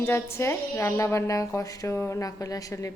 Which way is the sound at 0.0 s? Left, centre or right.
Left.